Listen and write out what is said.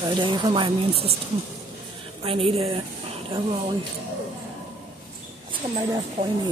A day for my immune system. I need it, definitely. That's something I definitely need.